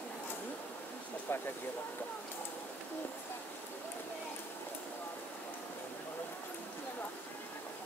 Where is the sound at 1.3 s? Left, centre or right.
Left.